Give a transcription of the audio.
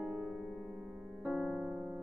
(no speech)